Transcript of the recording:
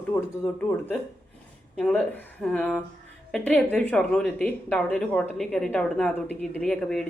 തൊട്ട് കൊടുത്ത് ഞങ്ങൾ 8:30 ആയപ്പോഴത്തേക്കും ഷൊർണൂരെത്തി. അവിടെ ഒരു ഹോട്ടലിൽ കയറിയിട്ട് അവിടുന്ന് ആദൂട്ടിക്ക് ഇഡ്ഡലിയൊക്കെ മേടിച്ചു.